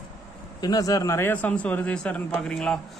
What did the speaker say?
என்ன சார் நிறைய சம்ஸ் வருதே சார்னு பார்க்குறீங்களா?